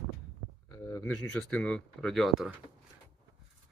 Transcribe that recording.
В нижню частину радіатора.